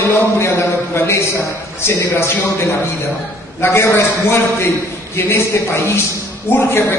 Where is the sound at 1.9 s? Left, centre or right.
Left.